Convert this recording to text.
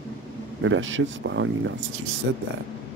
Maybe I should spy on you now since you said that.